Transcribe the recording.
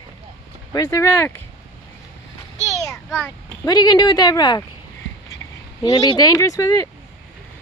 Where's the rock? Yeah, rock. What are you gonna do with that rock? You gonna be dangerous with it?